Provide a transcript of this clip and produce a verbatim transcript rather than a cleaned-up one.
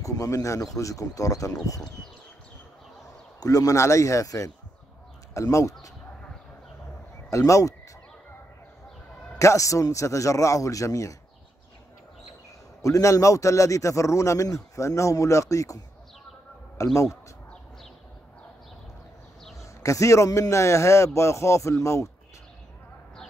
ومنها نخرجكم تارة أخرى. كل من عليها فان. الموت، الموت كأس ستجرعه الجميع. قل إن الموت الذي تفرون منه فإنه ملاقيكم. الموت، كثير منا يهاب ويخاف الموت.